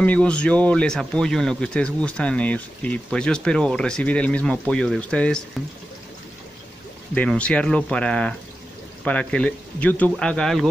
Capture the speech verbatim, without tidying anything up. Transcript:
Amigos, yo les apoyo en lo que ustedes gustan y, y pues yo espero recibir el mismo apoyo de ustedes. Denunciarlo para, para que YouTube haga algo.